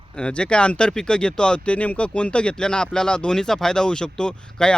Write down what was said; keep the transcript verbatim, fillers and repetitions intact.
जे काही आंतरपिकं घेतो आहोत ते नेमकं कोणतं घेतल्यानं आपल्याला दोन्हीचा फायदा होऊ शकतो. काही.